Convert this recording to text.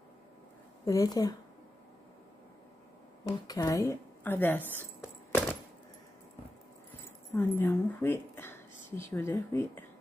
Vedete? Ok, adesso andiamo qui, si chiude qui.